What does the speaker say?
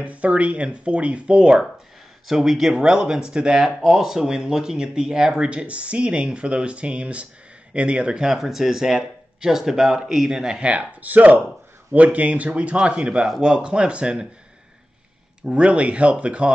30-44. So we give relevance to that also in looking at the average seeding for those teams in the other conferences at just about 8.5. So what games are we talking about? Well, Clemson really helped the cause.